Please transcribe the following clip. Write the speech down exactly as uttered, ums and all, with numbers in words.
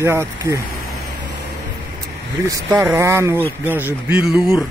Ресторан, вот даже Билур.